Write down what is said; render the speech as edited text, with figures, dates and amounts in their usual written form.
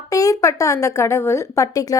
அப்பேற்பட்ட அந்த கடவுள் பர்டிகுலர்.